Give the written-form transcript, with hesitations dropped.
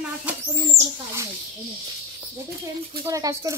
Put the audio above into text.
না থাক পর্যন্ত কোনো কাজ নেই। দেখেছেন কি করে কাজ করে।